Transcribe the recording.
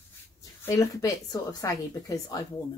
They look a bit sort of saggy because I've worn them.